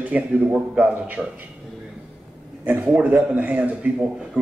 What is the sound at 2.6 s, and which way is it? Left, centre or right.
A man's voice, right.